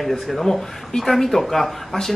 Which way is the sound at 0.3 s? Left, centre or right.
Centre.